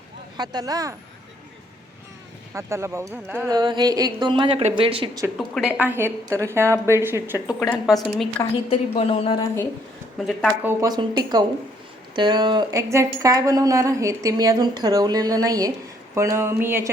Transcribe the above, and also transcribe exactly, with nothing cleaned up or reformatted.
हाताला हाताला भाऊ झाला. तर हे एक दोन माझ्याकडे बेडशीटचे तुकडे आहेत, तर ह्या बेडशीटच्या तुकड्यांपासून मी काहीतरी बनवणार आहे, म्हणजे टाकाऊपासून टिकाऊ. तर एक्झॅक्ट काय बनवणार आहे ते मी अजून ठरवलेलं नाही आहे, पण मी याच्या.